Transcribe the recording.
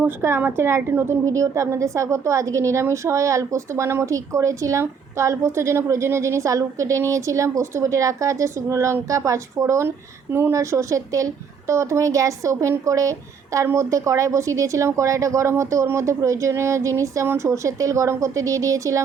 নমস্কার, আমার চ্যানেল আরেকটি নতুন ভিডিওতে আপনাদের স্বাগত। আজকে নিরামিষ হয় আলু পোস্ত বানাবো ঠিক করেছিলাম। তো আলু পোস্তর জন্য প্রয়োজনীয় জিনিস আলু কেটে নিয়েছিলাম, পোস্ত বেটে রাখা আছে, শুকনো লঙ্কা, পাঁচফোড়ন, নুন আর সর্ষের তেল। তো প্রথমে গ্যাস ওপেন করে তার মধ্যে কড়াই বসিয়ে দিয়েছিলাম। কড়াইটা গরম হতে ওর মধ্যে প্রয়োজনীয় জিনিস যেমন সর্ষের তেল গরম করতে দিয়ে দিয়েছিলাম।